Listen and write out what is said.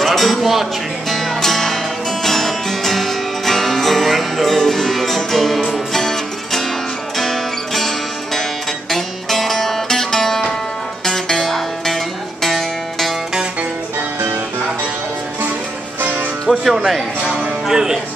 I've been watching from the window up above. What's your name? Jimmy.